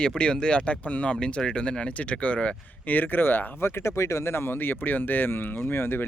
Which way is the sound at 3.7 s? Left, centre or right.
Left.